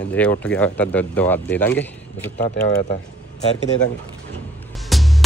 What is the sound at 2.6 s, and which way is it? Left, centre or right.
Speech, left.